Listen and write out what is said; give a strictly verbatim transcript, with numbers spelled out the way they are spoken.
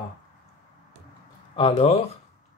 Alors.